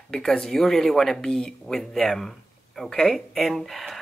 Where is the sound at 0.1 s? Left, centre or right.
Centre.